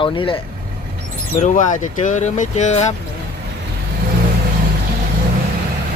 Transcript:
นี้แหละ ไม่รู้ว่าจะเจอหรือไม่เจอครับ